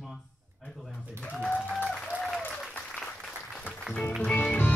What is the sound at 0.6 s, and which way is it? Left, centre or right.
Speech, left.